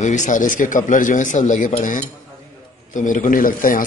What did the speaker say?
अभी भी सारे इसके कपलर जो हैं सब लगे पड़े हैं, तो मेरे को नहीं लगता यहाँ।